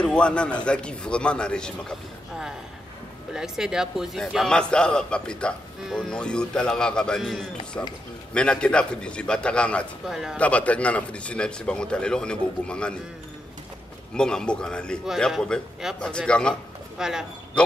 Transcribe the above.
Wana nazalaki vraiment na régime Kabila. Olakisa deya position. Bamasa bapeta ono yo tala kaka banini, tout ça. Bon, mais nakende Afrique du Sud, bataka nga ti. Ta bataki nga na Afrique du Sud, nayebisi bango: tala eloko ne boboma nga nini, mbonga mboka na le ya problème, batikanga. Donc.